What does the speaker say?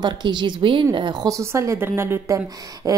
كيجي زوين، خصوصا اللي درنا le thème.